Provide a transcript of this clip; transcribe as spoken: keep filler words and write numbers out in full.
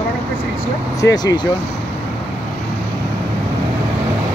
¿Solamente exhibición? Sí, exhibición.